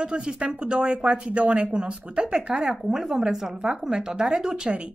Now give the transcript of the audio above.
Un sistem cu două ecuații, două necunoscute, pe care acum îl vom rezolva cu metoda reducerii.